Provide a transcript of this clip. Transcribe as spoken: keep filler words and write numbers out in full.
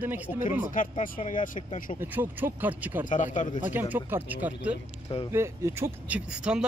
O Demek istemiyorum ama kırmızı karttan sonra gerçekten çok çok çok kart çıkarttı. Hakem. Taraftar da etkilendi. Hakem çok kart çıkarttı. Doğru, doğru. Tabii. Ve çok çık- standart.